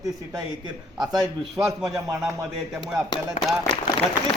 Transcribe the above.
सीटा येतील असा एक विश्वास माझ्या मनामध्ये आहे. त्यामुळे आपल्याला त्या 32.